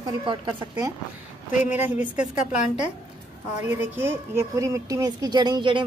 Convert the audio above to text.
Report कर सकते हैं। तो ये मेरा हिबिस्कस का प्लांट है और ये देखिए, ये पूरी मिट्टी में इसकी जड़ें ही जड़ें